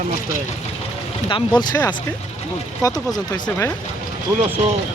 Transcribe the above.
নষ্ট হয়ে গেছে। দাম বলছে আজকে কত পর্যন্ত হয়েছে ভাইয়া? 1600।